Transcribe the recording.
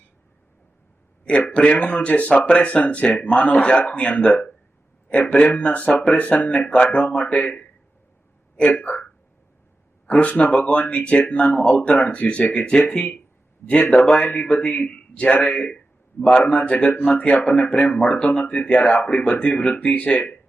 એ પ્રેમનું જે સપ્રેશન છે માનવ જાતની અંદર, એ પ્રેમના સપ્રેશનને કાઢવા માટે એક કૃષ્ણ ભગવાનની ચેતનાનું અવતરણ થયું છે કે જેથી જે દબાયેલી બધી, જ્યારે બહારના જગતમાંથી આપણને પ્રેમ મળતો નથી ત્યારે આપણી બધી વૃત્તિ છે.